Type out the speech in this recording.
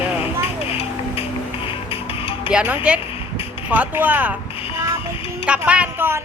เดี๋ยวน้องเจษ ขอตัว กลับบ้านก่อน.